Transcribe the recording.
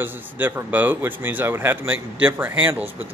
It's a different boat, which means I would have to make different handles, but the